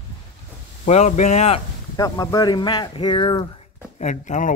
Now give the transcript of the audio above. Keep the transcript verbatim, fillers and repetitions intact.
Well, I've been out, helped my buddy Matt here, and I don't know.